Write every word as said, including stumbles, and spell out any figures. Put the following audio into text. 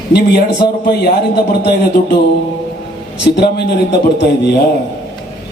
ನಿಮ್ಗೆ ಎರಡು ಸಾವಿರ ರೂಪಾಯಿ ಯಾರಿಂದ ಬರ್ತಾ ಇದೆ ದುಡ್ಡು? ಸಿದ್ದರಾಮಯ್ಯನವರಿಂದ ಬರ್ತಾ ಇದೆಯಾ?